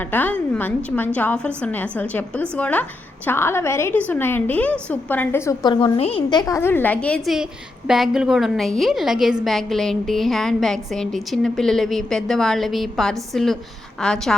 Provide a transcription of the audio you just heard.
మంచి మంచి ఆఫర్స్ ఉన్నాయి. అసలు చెప్పుల్స్ కూడా చాలా వెరైటీస్ ఉన్నాయండి. సూపర్ అంటే సూపర్గా ఉన్నాయి. ఇంతేకాదు లగేజ్ బ్యాగులు కూడా ఉన్నాయి. లగేజ్ బ్యాగులు ఏంటి, హ్యాండ్ బ్యాగ్స్ ఏంటి, చిన్నపిల్లలవి, పెద్దవాళ్ళవి, పర్సులు.